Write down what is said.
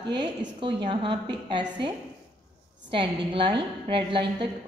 के इसको यहाँ पे ऐसे standing line red line तक।